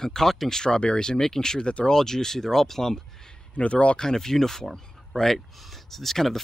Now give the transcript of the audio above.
Concocting strawberries and making sure that they're all juicy, they're all plump, you know, they're all kind of uniform, right? So this is kind of the